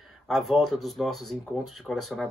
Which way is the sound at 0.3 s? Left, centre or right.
Centre.